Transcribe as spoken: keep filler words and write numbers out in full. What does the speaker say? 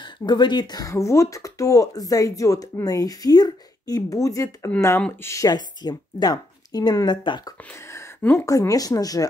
Говорит, вот кто зайдет на эфир и будет нам счастьем. Да, именно так. Ну, конечно же,